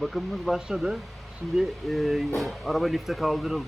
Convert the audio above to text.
Bakımımız başladı. Şimdi araba lifte kaldırıldı.